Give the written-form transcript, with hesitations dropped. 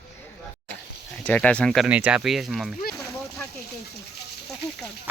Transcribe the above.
જટાશંકરની ચા પીએ છે મમ્મી. બહુ થાકી ગઈ છું, તો શું કરું?